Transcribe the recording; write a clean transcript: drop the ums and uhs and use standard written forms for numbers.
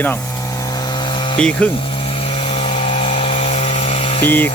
พี่น้อง ปีครึ่ง ปี